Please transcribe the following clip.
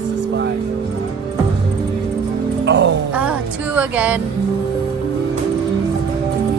This is fine. Oh. Two again.